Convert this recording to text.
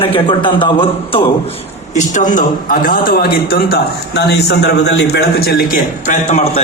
ಕೊಟ್ಟಂತ ಒತ್ತು ಇಷ್ಟೊಂದು ಅಗಾಧವಾಗಿತ್ತು ಅಂತ ನಾನು ಈ ಸಂದರ್ಭದಲ್ಲಿ ಬೆಳಕು ಚೆಲ್ಲಿಕ್ಕೆ ಪ್ರಯತ್ನ ಮಾಡ್ತಾ.